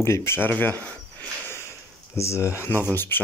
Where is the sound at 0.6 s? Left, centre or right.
Left.